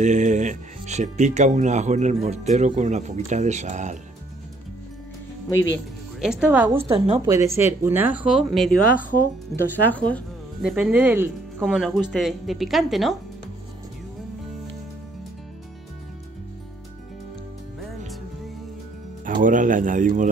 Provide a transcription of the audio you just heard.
Se pica un ajo en el mortero con una poquita de sal. Muy bien. Esto va a gustos, ¿no? Puede ser un ajo, medio ajo, dos ajos, depende del cómo nos guste de picante, ¿no? Ahora le añadimos